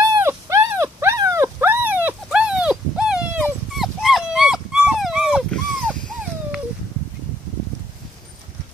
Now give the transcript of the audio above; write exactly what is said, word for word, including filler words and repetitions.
(no speech)